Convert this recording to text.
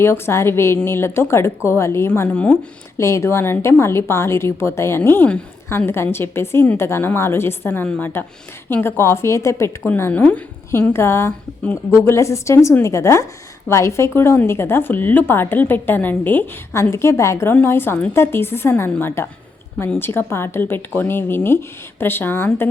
ఒకసారి వేడి నీళ్ళతో కడుక్కోవాలి మనము, లేదు అని అంటే మళ్ళీ పాలు ఇరిగిపోతాయని అందుకని చెప్పేసి ఇంతగానం ఆలోచిస్తాను అనమాట. ఇంకా కాఫీ అయితే పెట్టుకున్నాను. ఇంకా గూగుల్ అసిస్టెన్స్ ఉంది కదా, వైఫై కూడా ఉంది కదా, ఫుల్ పాటలు పెట్టానండి. అందుకే బ్యాక్గ్రౌండ్ నాయిస్ అంతా తీసేసాను అనమాట. మంచిగా పాటలు పెట్టుకొని విని ప్రశాంతంగా.